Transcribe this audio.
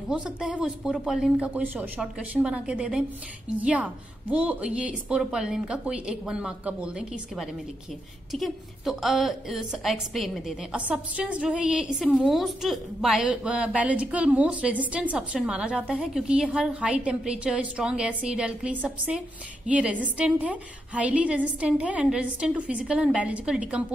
हो सकता है वो स्पोरोपोलेनिन का कोई शॉर्ट क्वेश्चन बना के दे दें, या वो ये स्पोरोपोलेनिन का कोई एक 1 मार्क का बोल दें कि इसके बारे में लिखिए, ठीक है। तो एक्सप्लेन में दे दें। अ सब्सटेंस जो है ये इसे most biological most resistant substance माना जाता है, क्योंकि ये हर high temperature, strong acid, alkali सबसे ये रेजिस्टेंट है, हाईली रेजिस्टेंट है and resistant to physical and biological.